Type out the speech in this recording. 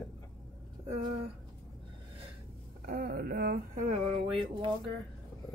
I don't know. I might want to wait longer.